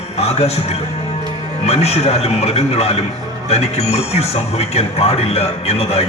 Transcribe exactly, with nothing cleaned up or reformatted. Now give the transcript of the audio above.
ആകാശത്തിലും മനുഷ്യരാലും മൃഗങ്ങളാലും തനിക്ക് മൃത്യു സംഭവിക്കാൻ പാടില്ല എന്നതായി.